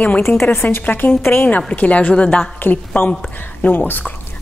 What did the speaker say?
É muito interessante para quem treina, porque ele ajuda a dar aquele pump no músculo.